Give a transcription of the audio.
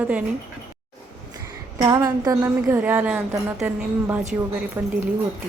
त्यांनी. त्यानंतर ना मी घरी आल्यानंतर ना त्यांनी भाजी वगैरे पण दिली होती.